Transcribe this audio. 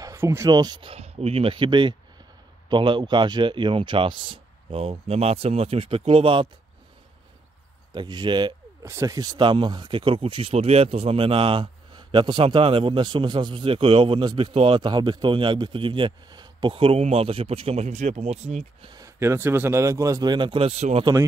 Funkčnost, uvidíme chyby, tohle ukáže jenom čas. Jo. Nemá cenu nad tím špekulovat, takže se chystám ke kroku číslo 2, to znamená, já to sám teda neodnesu, myslím si, jako jo, odnes bych to, ale tahal bych to, nějak bych to divně pochroumal, takže počkám, až mi přijde pomocník. Jeden si vleze na jeden konec, druhý na konec, ono to není.